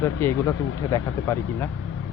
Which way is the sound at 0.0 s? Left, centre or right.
Centre.